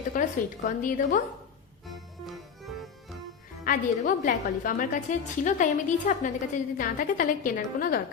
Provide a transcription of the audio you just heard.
করা sweet corn দিয়ে দেবো, আর দিয়ে দেবো ব্ল্যাক অলিভ। আমার কাছে ছিল তাই আমি দিয়েছি, আপনাদের কাছে যদি না থাকে তাহলে কেনার কোনো দরকার।